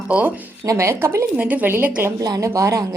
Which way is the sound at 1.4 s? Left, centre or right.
Right.